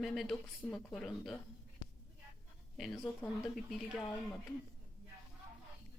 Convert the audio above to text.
Meme dokusu mu korundu? Henüz o konuda bir bilgi almadım.